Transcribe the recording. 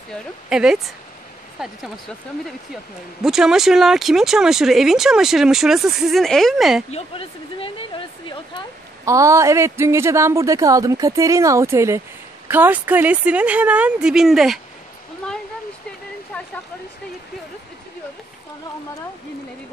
Asıyorum. Evet. Sadece çamaşır asıyorum. Bir de ütü yapıyorum. Bu çamaşırlar kimin çamaşırı? Evin çamaşırı mı? Şurası sizin ev mi? Yok, orası bizim ev değil. Orası bir otel. Aa evet, dün gece ben burada kaldım. Katerina Oteli. Kars Kalesi'nin hemen dibinde. Bunlar da müşterilerin çarşaflarını işte yıkıyoruz, ütülüyoruz. Sonra onlara yenileriyle.